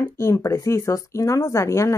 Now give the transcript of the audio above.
Imprecisos y no nos darían la